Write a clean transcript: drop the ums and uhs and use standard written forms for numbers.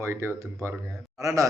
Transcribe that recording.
ஆகிட்டே வருதுன்னு பாருங்க. அடடா.